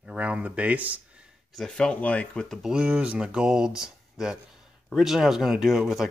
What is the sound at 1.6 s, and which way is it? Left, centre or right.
Speech, centre.